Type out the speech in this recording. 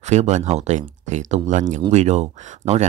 Phía bên Hồ Tuyền thì tung lên những video nói rằng.